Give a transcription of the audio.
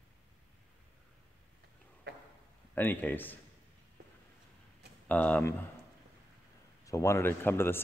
Any case, so I wanted to come to the